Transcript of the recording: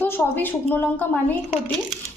তো সবই শুকনো লঙ্কা মানেই ক্ষতি।